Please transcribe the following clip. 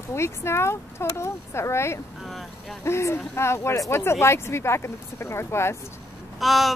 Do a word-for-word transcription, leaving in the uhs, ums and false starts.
Weeks now total, is that right? Uh, yeah. So. Uh, what, what's it like to be back in the Pacific Northwest? Um,